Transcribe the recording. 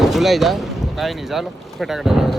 ભૂલાઈ જાય. તો કાંઈ નહીં, ચાલો ફટાકડા લેવા.